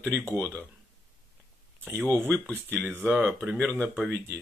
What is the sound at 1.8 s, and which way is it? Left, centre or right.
Speech, right.